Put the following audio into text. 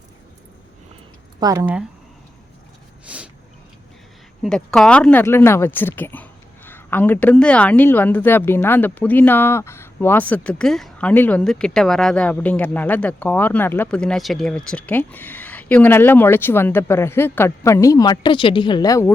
பாருங்கள், இந்த கார்னரில் நான் வச்சுருக்கேன். அங்கிட்டிருந்து அணில் வந்தது அப்படின்னா அந்த புதினா வாசத்துக்கு அணில் வந்து கிட்ட வராது அப்படிங்கிறனால இந்த கார்னரில் புதினா செடியை வச்சுருக்கேன். இவங்க நல்லா முளைச்சி வந்த பிறகு கட் பண்ணி மற்ற செடிகளில்.